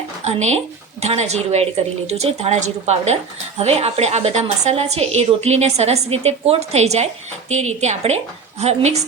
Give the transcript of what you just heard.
અને ધાણા જીરું એડ કરી લીધું છે, ધાણા જીરું પાવડર. હવે આપણે આ બધા મસાલા છે એ રોટલીને સરસ રીતે કોટ થઈ જાય તે રીતે આપણે મિક્સ.